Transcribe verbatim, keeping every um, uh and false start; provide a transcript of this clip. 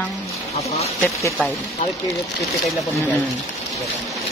Apa? fifty-five. Ah, fifty-five lang po bigay. Mm.